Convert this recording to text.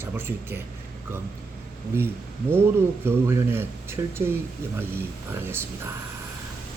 잡을 수 있게끔 우리 모두 교육훈련에 철저히 임하기 바라겠습니다.